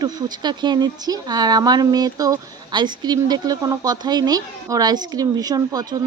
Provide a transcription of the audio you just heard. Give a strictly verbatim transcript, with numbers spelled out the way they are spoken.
একটু ফুচকা খেয়ে নিচ্ছি। আর আমার মেয়ে তো আইসক্রিম দেখলে কোনো কথাই নেই, ওর আইসক্রিম ভীষণ পছন্দ।